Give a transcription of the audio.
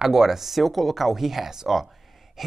Agora, se eu colocar o he has, ó,